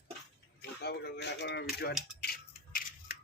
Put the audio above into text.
Tawag ako kaya ako ng videoan.